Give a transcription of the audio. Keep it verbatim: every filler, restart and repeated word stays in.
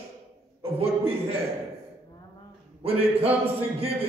of what we have. When it comes to giving,